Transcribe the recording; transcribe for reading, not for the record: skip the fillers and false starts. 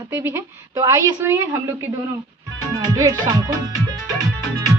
भी हैं। तो आइए सुनिए हम लोग के दोनों डुएट सॉन्ग को।